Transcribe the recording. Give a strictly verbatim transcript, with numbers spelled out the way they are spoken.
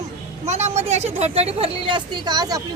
मनामध्ये अशी धडधडी भरलेली असते का आज आपली.